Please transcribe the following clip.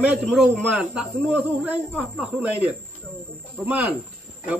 មានជំរុះប្រមាណដាក់សំណួរសួរខ្លួនឯងដោះខ្លួនឯងទៀតប្រមាណ។